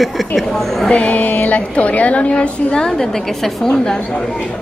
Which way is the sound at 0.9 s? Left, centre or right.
Left.